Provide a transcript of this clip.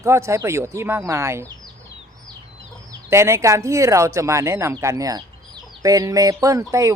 ก็ใช้ประโยชน์ที่มากมาย แต่ในการที่เราจะมาแนะนำกันเนี่ย เป็นเมเปิลไต้